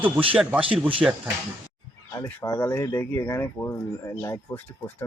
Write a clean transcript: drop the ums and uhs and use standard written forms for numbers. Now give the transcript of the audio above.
তো বসিরহাটবাসীর বসিরহাট থাকবে। তাহলে সকালে এসে দেখি এখানে লাইট পোস্টে পোস্টার।